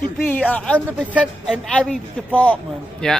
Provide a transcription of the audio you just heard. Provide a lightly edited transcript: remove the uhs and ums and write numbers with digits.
To be 100% in every department. Yeah.